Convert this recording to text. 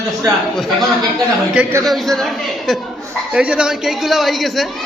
Cake কাটা হয়েছে না? এই যে দেখুন কেকগুলো আই গেছে।